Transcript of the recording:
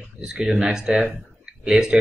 इसके जो नेक्स्ट है प्ले।